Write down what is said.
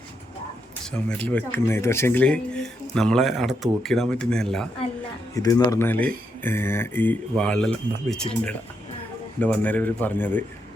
ചുമരിൽ വെക്കുന്ന ഇത്. പക്ഷേങ്കിൽ നമ്മളെ അവിടെ തൂക്കിയിടാൻ പറ്റുന്നതല്ല. അല്ല. ഇതെന്ന് പറഞ്ഞാൽ ഈ വാളെല്ലാം വെച്ചിട്ടുണ്ട്. ഇവിടെ വന്നേരം ഇവർ പറഞ്ഞത്.